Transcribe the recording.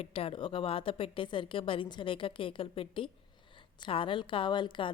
పెట్టాడు. ఒక వాత పెట్టేసరికి భరించలేక కేకలు పెట్టి చారలు కావాలి.